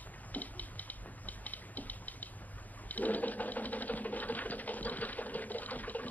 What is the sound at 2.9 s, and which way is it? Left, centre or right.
Sewing machine, left.